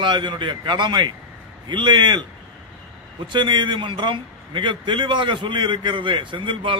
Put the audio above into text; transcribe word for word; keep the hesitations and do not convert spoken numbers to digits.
பாலாஜியினுடைய கடமை. இல்லையேல் உச்சநீதிமன்றம் மிக தெளிவாக சொல்லி இருக்கிறது, செந்தில் பாலாஜி.